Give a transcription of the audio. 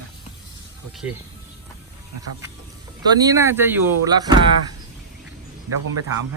โอเค นะครับ ตัวนี้น่าจะอยู่ราคา เดี๋ยวผมไปถามให้